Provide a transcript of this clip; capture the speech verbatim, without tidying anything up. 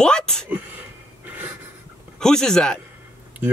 What? Whose is that?